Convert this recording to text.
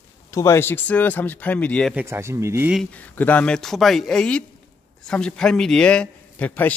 2x6 38mm에 140mm, 그 다음에 2x8 38mm에 180.